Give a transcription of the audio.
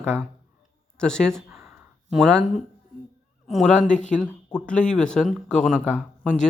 नका. तसेच मुलांदेखील कुठलंही व्यसन करू नका. म्हणजे.